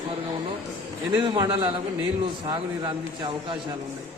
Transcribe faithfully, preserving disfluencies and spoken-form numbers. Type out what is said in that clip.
వర్గంలో ఎనిమిది మండలాలకు నీళ్లు, సాగునీరు అందించే అవకాశాలు ఉన్నాయి.